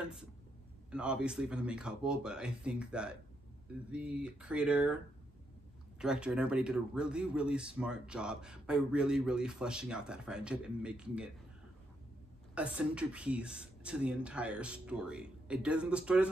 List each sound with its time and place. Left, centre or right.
0.0 s a man's voice: centre
12.5 s a man's voice: centre